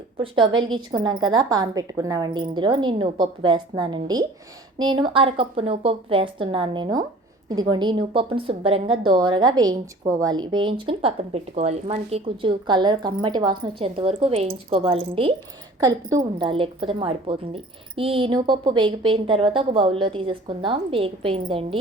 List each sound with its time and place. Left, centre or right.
0.2 s a woman's voice: right